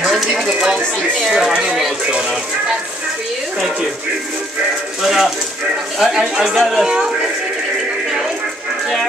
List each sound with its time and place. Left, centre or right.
1.2 s speech: centre
1.5 s speech: centre
5.0 s speech: centre